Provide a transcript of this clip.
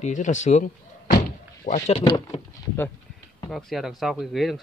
Đi rất là sướng, quá chất luôn. Đây, các xe đằng sau, cái ghế đằng.